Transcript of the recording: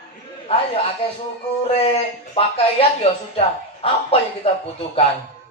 Ayo akeh syukure. Pakaian ya sudah. Apa yang kita butuhkan?